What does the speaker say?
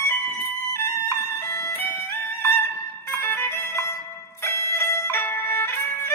(no speech)